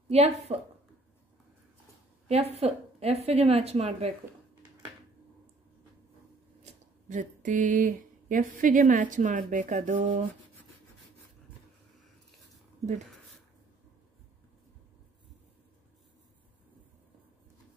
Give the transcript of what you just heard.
F F ಎಫ್ಗೆ match ಮಾಡಬೇಕು. ವೃತ್ತಿ ಎಫ್ಗೆ match ಮಾಡಬೇಕದು ಬಿಡು.